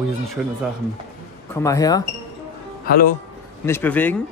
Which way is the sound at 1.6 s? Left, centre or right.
Centre.